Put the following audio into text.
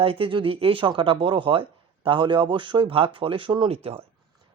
চাইতে যদি এই সংখ্যাটা বড় হয় তাহলে অবশ্যই ভাগফলে শূন্য লিখতে হয়।